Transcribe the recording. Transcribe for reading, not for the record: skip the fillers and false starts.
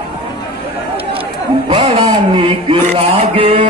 बड़ा नीक लागे।